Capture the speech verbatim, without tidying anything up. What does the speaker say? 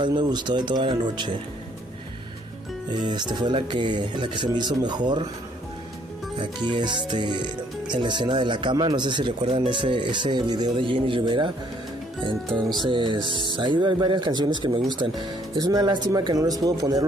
Me gustó de toda la noche. Este fue la que, la que se me hizo mejor. Aquí este, en la escena de la cama, no sé si recuerdan ese, ese video de Jenni Rivera. Entonces, ahí hay varias canciones que me gustan. Es una lástima que no les puedo poner.